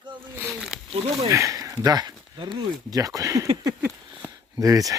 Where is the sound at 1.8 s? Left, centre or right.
Right.